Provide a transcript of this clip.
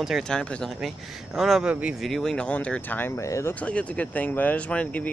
Entire time. Please don't hit me. I don't know if I'll be videoing the whole entire time, but it looks like it's a good thing. But I just wanted to give you